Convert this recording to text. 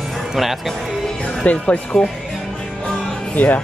You want to ask him? Think this place is cool? Yeah.